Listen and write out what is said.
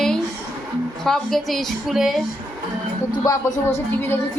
সব গেছে স্কুলে। তো তুবা বসে বসে টিভি দেখেছি।